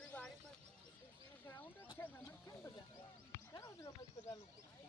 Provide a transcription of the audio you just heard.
Ground જ છે, રમે છે ને બધા. ક્યાં રમે છે બધા લોકો?